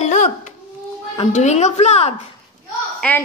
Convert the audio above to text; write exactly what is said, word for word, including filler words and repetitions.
Look, I'm doing a vlog. And